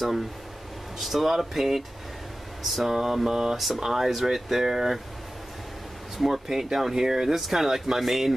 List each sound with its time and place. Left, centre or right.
0.9 s speech: centre
2.9 s speech: centre
3.3 s mantra: centre
3.5 s speech: centre
6.1 s speech: centre